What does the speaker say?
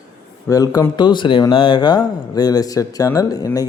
Welcome to Sri Vinayaka real estate channel. இன்றைக்கி